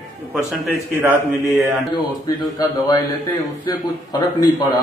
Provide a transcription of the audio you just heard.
Percentage की राहत मिली है। जो हॉस्पिटल का दवाई लेते हैं उससे कुछ फर्क नहीं पड़ा।